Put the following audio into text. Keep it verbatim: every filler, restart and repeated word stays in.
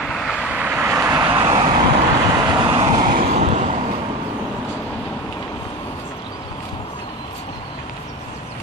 (no speech)